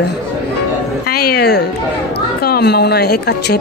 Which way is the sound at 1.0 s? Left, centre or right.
Left.